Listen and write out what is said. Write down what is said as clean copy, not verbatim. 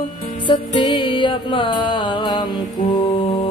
Setiap malamku.